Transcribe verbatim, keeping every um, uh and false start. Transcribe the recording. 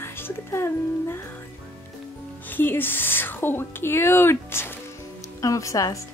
Gosh, look at that mouth. He is so cute. I'm obsessed.